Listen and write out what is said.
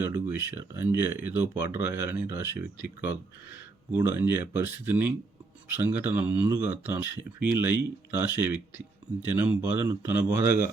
అడుగు వేశారు. అంజయ్య ఏదో పాట రాయాలని రాసే వ్యక్తి కాదు. గూడ అంజయ్య పరిస్థితిని, సంఘటన ముందుగా తాను ఫీల్ అయి రాసే వ్యక్తి. జనం బాధను తన బాధగా.